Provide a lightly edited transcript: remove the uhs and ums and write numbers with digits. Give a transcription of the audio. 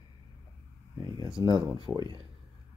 There you go. There's another one for you.